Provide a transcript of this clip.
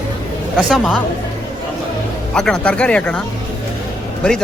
ರಸಮ ಹಾಕೋಣ, ತರಕಾರಿ ಹಾಕೋಣ, ಬರೀ.